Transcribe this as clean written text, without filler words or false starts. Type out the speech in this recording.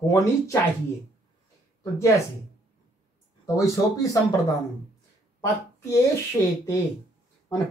होनी चाहिए। तो जैसे तो वही सोपी संप्रदान पत्ये शेते, माने।